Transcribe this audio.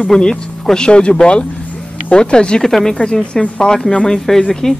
Bonito, ficou show de bola. Outra dica também que a gente sempre fala, que minha mãe fez aqui.